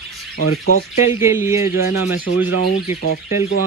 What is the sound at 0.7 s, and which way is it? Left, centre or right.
Speech, left.